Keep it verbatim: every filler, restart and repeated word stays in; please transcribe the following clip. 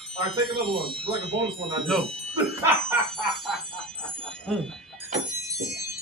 All right, take another one. Like a bonus one I No. Mm.